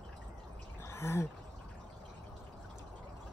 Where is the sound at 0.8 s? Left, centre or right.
Left.